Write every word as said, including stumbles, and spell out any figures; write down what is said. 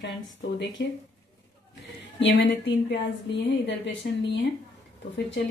Friends. तो देखिए ये मैंने तीन प्याज लिए हैं, इधर बेसन लिए हैं। तो फिर चलिए।